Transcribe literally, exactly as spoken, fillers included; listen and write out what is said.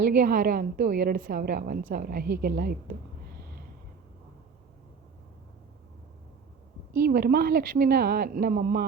ಮಲ್ಲಿಗೆ ಹಾರ ಅಂತೂ ಎರಡು ಸಾವಿರ, ಒಂದು ಸಾವಿರ ಹೀಗೆಲ್ಲ ಇತ್ತು. ಈ ವರಮಹಾಲಕ್ಷ್ಮಿನ ನಮ್ಮಮ್ಮ.